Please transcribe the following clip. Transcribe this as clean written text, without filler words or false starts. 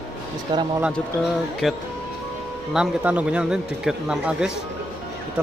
Ini sekarang mau lanjut ke gate 6, kita nunggunya nanti di gate 6A guys. Kita